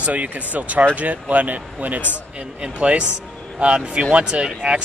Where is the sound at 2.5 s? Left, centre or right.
Right.